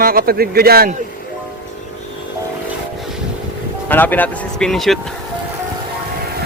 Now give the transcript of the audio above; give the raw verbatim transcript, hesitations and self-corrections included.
Mga kapatid ko dyan. Hanapin natin si Spin and Shoot.